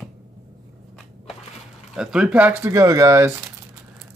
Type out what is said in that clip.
Got 3 packs to go, guys.